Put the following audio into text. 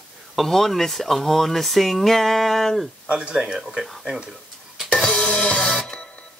Om hon är singel. Ja, lite längre. Okej, en gång till.